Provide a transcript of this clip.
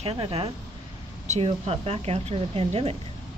Canada to pop back after the pandemic.